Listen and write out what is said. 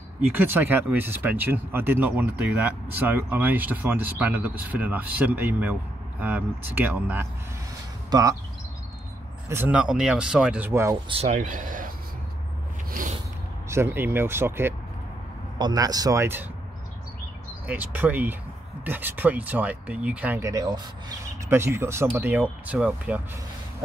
You could take out the rear suspension. I did not want to do that, so I managed to find a spanner that was thin enough, 17mm, to get on that. But there's a nut on the other side as well, so 17mm socket on that side. It's pretty tight, but you can get it off, especially if you've got somebody else to help you.